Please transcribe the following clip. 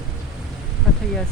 พัทยา